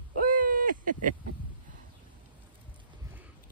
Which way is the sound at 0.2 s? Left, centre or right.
Right.